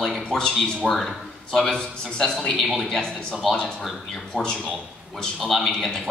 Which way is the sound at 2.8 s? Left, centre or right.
Centre.